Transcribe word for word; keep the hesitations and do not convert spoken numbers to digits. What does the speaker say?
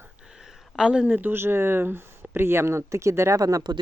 Але не дуже приємно. Такі дерева на подвір'ї.